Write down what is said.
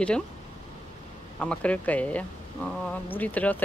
기름? 아마 그럴 거예요. 물이 들어서.